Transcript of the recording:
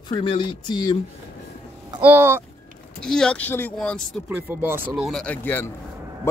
Premier League team, or he actually wants to play for Barcelona again.